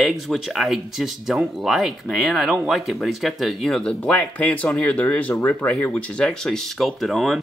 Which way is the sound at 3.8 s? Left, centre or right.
Centre.